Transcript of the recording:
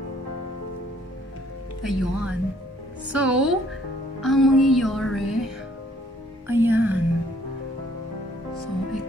Ayun. So, ang mangyayari, ayan. So,